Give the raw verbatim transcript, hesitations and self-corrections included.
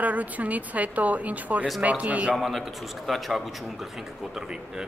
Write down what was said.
Հայտարարությունից հետո ինչ որ Ես կարծում եմ մեկի ժամանակը ցույց կտա չագուճը ում գլխին կկոտրվի։